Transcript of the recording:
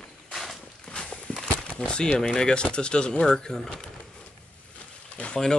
We'll see. I mean, I guess if this doesn't work, then we'll find out.